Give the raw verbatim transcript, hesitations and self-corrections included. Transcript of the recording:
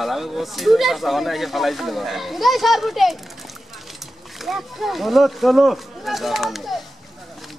আমি বলছি চাচা এসে ফালাইছিল। চলো চলো।